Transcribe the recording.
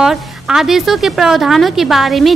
और आदेशों के प्रावधानों के बारे में।